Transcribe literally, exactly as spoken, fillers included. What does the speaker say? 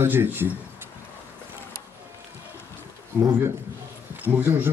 Dzieci. Mówię, mówią, że